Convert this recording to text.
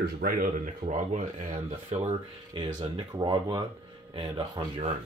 Right out of Nicaragua, and the filler is a Nicaragua and a Honduran.